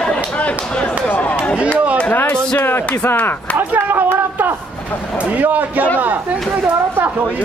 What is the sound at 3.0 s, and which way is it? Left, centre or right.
Speech, left.